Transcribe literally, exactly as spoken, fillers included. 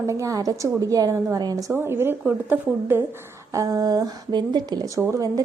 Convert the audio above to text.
ഉണ്ടെങ്കിൽ അരച്ച് കുടിക്കുകയായിരുന്നെന്ന് പറയാണ്. സോ ഇവർ കൊടുത്ത ഫുഡ് വെന്തിട്ടില്ല, ചോറ് വെന്തിട്ടില്ല.